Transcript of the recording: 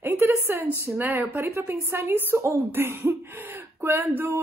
É interessante, né? Eu parei para pensar nisso ontem, quando